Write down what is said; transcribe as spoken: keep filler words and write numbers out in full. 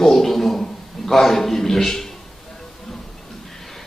Olduğunu gayet iyi bilir.